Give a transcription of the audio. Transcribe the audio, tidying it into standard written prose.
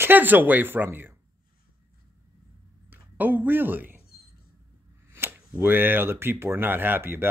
kids away from you. Oh, really? Well, the people are not happy about